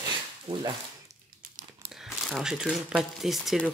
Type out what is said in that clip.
Oula. Alors, j'ai toujours pas testé le